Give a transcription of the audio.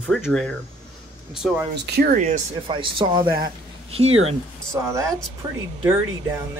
Refrigerator. And so I was curious if I saw that here and saw that's pretty dirty down there.